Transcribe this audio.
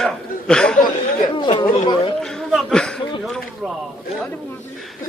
Vururlar, vururlar.